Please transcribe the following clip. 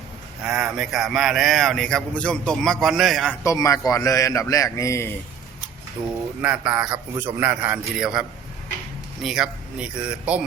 แม่ค้ามาแล้วนี่ครับคุณผู้ชมต้มมาก่อนเลยอ่ะต้มมาก่อนเลย อันดับแรกนี่ ดูหน้าตาครับคุณผู้ชมน่าทานทีเดียวครับ นี่ครับนี่คือต้ม